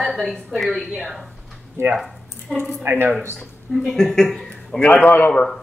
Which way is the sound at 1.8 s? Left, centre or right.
Right.